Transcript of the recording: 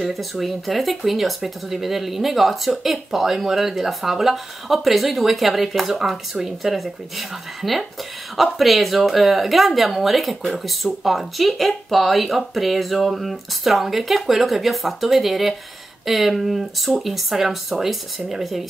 Su internet e quindi ho aspettato di vederli in negozio e poi, morale della favola, ho preso i due che avrei preso anche su internet e quindi va bene. Ho preso Grande Amore, che è quello che su oggi, e poi ho preso Stronger, che è quello che vi ho fatto vedere su Instagram Stories, se mi avete visto.